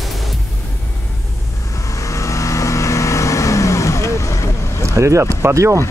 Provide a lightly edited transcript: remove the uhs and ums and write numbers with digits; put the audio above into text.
Ребят, подъем.